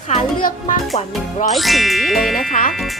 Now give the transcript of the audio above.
คะเลือกมากกว่า 100 สีเลยนะคะ